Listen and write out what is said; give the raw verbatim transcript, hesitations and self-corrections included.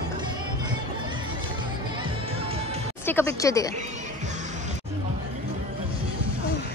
Let's take a picture there.